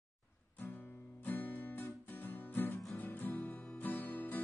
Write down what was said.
(no speech)